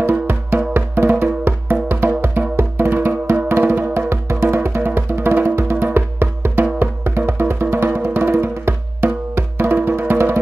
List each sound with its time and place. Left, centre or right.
0.7 s music: right